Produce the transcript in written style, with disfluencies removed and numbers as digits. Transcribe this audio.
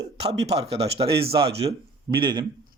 Tabip arkadaşlar, eczacı bilelim.